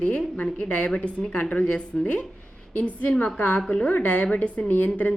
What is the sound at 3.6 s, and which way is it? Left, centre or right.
Speech, centre.